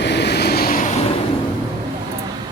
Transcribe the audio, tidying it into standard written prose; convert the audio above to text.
(no speech)